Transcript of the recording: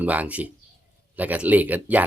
วาจั่งสิแล้วก็เลขก็ย่าน